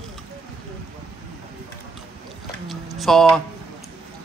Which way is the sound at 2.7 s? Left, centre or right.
Centre.